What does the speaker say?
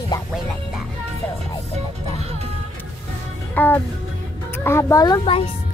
That way like that. So I go like that. I have all of my.